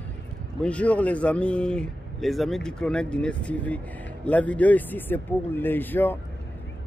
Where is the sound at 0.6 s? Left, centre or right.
Centre.